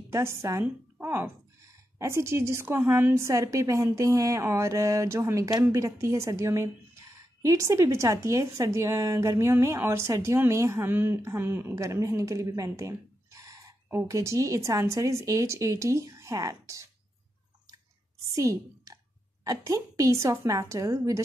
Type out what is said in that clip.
The sun off. ऐसी चीज़ जिसको हम सर पे पहनते हैं और जो हमें गर्म भी रखती है सर्दियों में, हीट से भी बचाती है सर्दियों गर्मियों में, और सर्दियों में हम गर्म रहने के लिए भी पहनते हैं। Okay ji, its answer is HAT, hat. C, a thin piece of metal with a